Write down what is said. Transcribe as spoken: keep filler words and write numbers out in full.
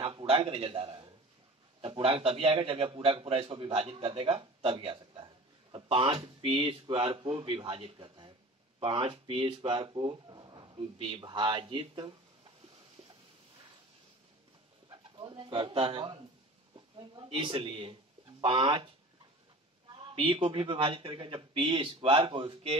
यहाँ पूर्णांक रिजल्ट आ रहा है, तो पूर्णांक तभी आएगा जब यह पूरा का पूरा इसको विभाजित कर देगा तभी आ सकता है। तो पांच पी स्क्वायर को विभाजित करता है, पांच पी स्क्वायर को विभाजित करता है, इसलिए पांच पी को भी विभाजित करेगा। जब पी स्क्वायर को उसके।